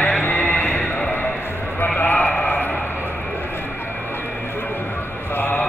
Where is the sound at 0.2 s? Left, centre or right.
Left.